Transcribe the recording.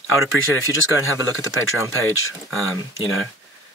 I would appreciate it if you just go and have a look at the Patreon page. You know,